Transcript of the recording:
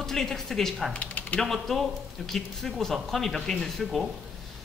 Kotlin 텍스트 게시판 이런 것도 git 쓰고서 commit 몇 개 있는지 쓰고.